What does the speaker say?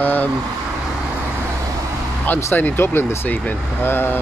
I'm staying in Dublin this evening.